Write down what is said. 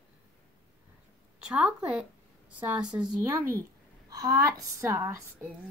Chocolate sauce is yummy. Hot sauce is